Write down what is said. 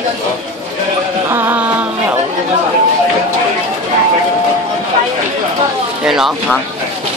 啊，元朗嚇。